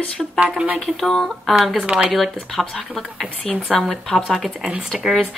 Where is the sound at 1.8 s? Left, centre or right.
Right.